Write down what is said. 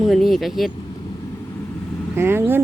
มื้อนี้ก็เฮ็ด หาเงิน